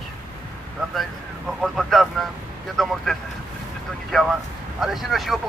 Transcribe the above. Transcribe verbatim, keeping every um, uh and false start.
Prawda, od, od dawna wiadomo, że to, jest, że to nie działa, ale się nosiło.